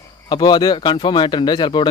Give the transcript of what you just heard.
അപ്പോൾ അത് കൺഫേം ആയിട്ടുണ്ട്. ചിലപ്പോൾ.